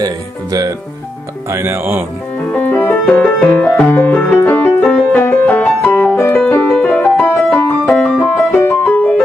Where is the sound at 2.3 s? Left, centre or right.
Centre.